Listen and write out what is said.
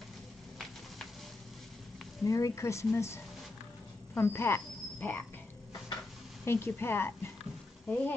Merry Christmas from Pat Pack. Thank you, Pat. Hey, hey.